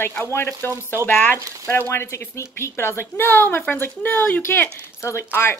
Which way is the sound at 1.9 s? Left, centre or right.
Left.